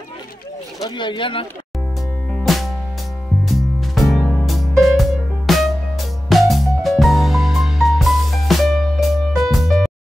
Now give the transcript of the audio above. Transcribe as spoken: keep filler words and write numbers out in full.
Love you, Ariana.